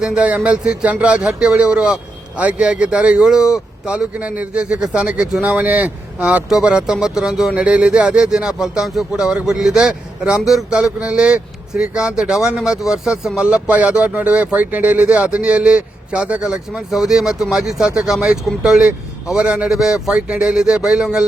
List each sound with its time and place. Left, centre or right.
0.0 s speech: centre